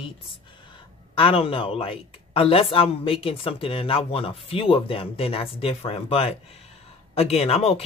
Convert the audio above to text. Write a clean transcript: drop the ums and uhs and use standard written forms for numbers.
I don't know, like, unless I'm making something and I want a few of them, then that's different. But again, I'm okay.